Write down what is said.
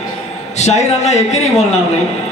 शाहिरांना एकेरी बोलणार नाही.